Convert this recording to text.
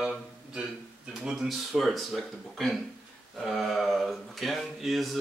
The wooden swords, like the bokken. Bokken is